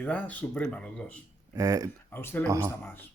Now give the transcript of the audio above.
Suprema, los dos. A usted le gusta más.